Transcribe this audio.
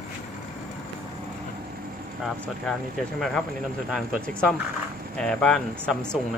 ครับสวัสดีครับนี่เจอใช่ไหมครับวันนี้นำเสนอทางตรวจเช็คซ่อมแอร์บ้านซัมซุง